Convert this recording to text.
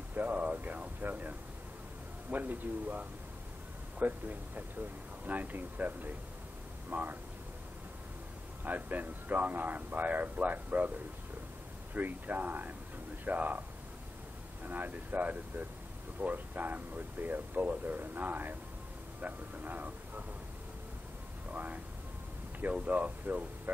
Dog, I'll tell you. When did you quit doing tattooing? 1970, March. I'd been strong-armed by our black brothers 3 times in the shop, and I decided that the fourth time would be a bullet or a knife. That was enough. So I killed off Phil.